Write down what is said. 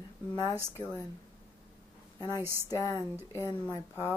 Masculine, and I stand in my power.